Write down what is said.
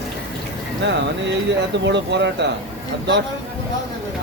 না মানে এই যে এত বড় পরাটা আর 10। কোথাও দেবে না।